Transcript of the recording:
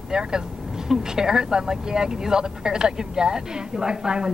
There, because who cares? I'm like, yeah, I can use all the prayers I can get. You walked by one.